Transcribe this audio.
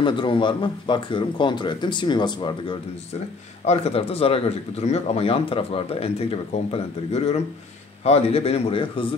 Durum var mı? Bakıyorum, kontrol ettim. Sim yuvası vardı gördüğünüz üzere. Arka tarafta zarar görecek bir durum yok ama yan taraflarda entegre ve komponentleri görüyorum. Haliyle benim buraya hızlı